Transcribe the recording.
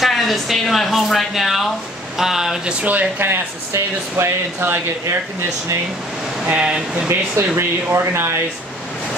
Kind of the state of my home right now. It just really kind of has to stay this way until I get air conditioning and can basically reorganize.